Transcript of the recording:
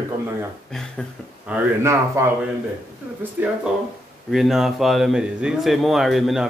Come down here. And rain now fall when there. You stay at home. Rain now fall me there. See, say more rain, me not.